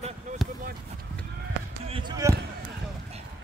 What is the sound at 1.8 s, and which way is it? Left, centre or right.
Basketball bounce, right.